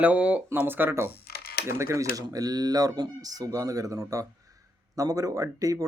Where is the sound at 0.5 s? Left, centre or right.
Right.